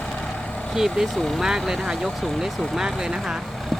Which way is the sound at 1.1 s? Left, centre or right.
Centre.